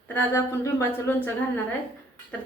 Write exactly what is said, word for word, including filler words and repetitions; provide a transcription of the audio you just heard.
तर आज आपण लिंबाचं लोणचं घालणार आहे. तर.